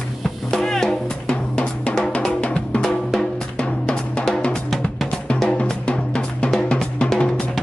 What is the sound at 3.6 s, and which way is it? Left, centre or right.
Drum, left.